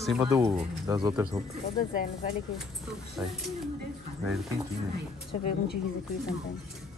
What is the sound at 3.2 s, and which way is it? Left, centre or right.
Speech, centre.